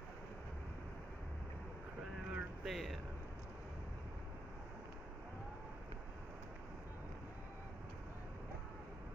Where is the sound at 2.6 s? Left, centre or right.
Centre.